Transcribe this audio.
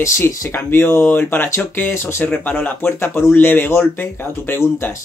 Sí, se cambió el parachoques o se reparó la puerta por un leve golpe. Claro, tú preguntas.